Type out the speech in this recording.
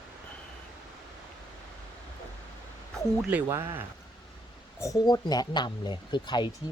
พูดเลยว่า โคตรแนะนำเลย คือใครที่